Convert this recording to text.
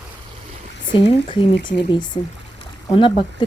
Senin kıymetini bilsin. Ona baktık.